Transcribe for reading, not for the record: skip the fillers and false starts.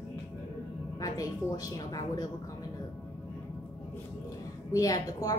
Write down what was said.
About their fortune, about whatever coming up. We have the car.